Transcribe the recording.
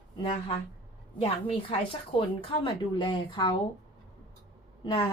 นะคะ อยากมีใครสักคนเข้ามาดูแลเขา นะคะ